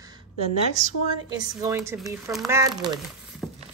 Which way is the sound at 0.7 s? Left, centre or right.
Right.